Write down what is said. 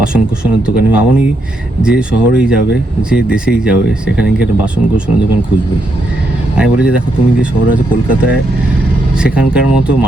বাসন কোসনের দোকানে। মামনি যে শহরেই যাবে, যে দেশেই যাবে, সেখানে গিয়ে একটা বাসন কোসনের দোকান খুঁজবে। আমি বলি যে দেখো, তুমি যে শহরে আছো কলকাতায়, সেখানকার মতো।